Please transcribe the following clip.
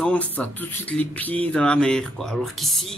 T'as tout de suite les pieds dans la mer, quoi. Alors qu'ici,